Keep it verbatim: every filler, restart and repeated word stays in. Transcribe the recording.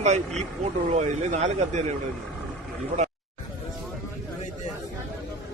ഈ പോട്ട് ഒഴിവായില്ലേ? നാല് കത്തേരെ ഇവിടെ നിന്ന് ഇവിടെ.